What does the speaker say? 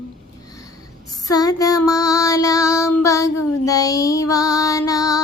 సదమాలాంబగు దైవానా.